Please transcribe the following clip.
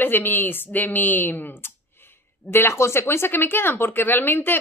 De las consecuencias que me quedan, porque realmente